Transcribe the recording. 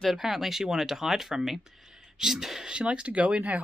That apparently she wanted to hide from me. She likes to go in her